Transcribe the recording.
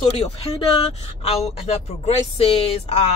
Story of Henna, how henna progresses,